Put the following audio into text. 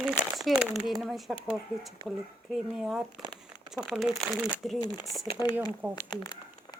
Siya, hindi naman siya coffee, chocolate creamy at chocolate drinks. Ito yung coffee.